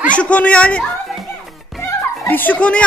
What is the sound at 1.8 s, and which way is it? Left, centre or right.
Music, left.